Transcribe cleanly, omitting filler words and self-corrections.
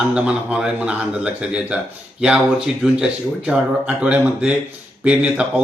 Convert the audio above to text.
अंदमानात होणार आहे म्हणून हा अंदाज लक्षात घ्यायचा. या वर्षी जूनच्या शेवटच्या आठवड्यामध्ये पेरणीचा पाऊस.